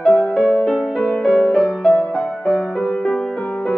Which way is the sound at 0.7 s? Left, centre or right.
Centre.